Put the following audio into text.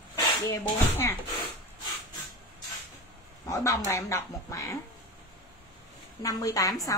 G4 nha. Mỗi bông là em đọc một mã. 58.